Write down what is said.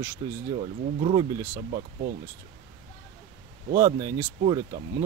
Что сделали? Вы угробили собак полностью. Ладно, я не спорю, там.